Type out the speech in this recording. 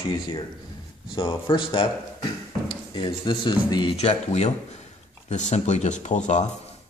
Easier. So first step is, this is the eject wheel. This simply just pulls off.